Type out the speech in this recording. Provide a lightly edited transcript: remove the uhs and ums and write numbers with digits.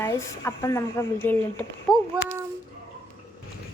Guys, അപ്പം നമുക്ക് വീഡിയോയിലോട്ട് പോവാം.